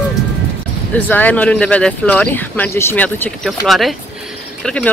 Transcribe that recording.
Zaen oriunde vede flori, merge și mi-aduce câte o floare. Cred că mi-a